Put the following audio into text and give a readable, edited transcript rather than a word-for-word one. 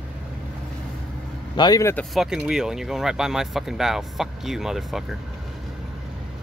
Not even at the fucking wheel, and you're going right by my fucking bow. Fuck you, motherfucker.